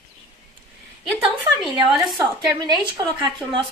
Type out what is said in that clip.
Então, família, olha só, terminei de colocar aqui o nosso